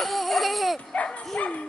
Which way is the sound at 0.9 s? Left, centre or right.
Left.